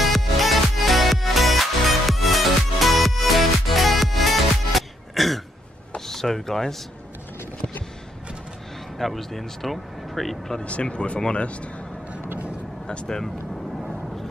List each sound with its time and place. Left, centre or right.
0.0 s music: centre
5.9 s a sound: centre
8.9 s speech: centre
10.6 s speech: left
12.3 s vehicle: right
12.8 s speech: centre